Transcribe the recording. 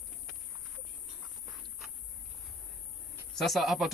Sasa hapa.